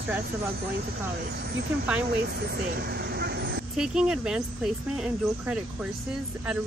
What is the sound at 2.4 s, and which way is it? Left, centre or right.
Vehicle, right.